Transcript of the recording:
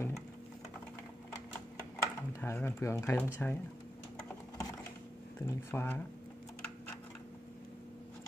ถ่ายไว้กันเผื่อใครต้องใช้ ตัวนี้ฟ้า